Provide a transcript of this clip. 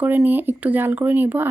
করে নিয়ে একটু জাল করে নিব।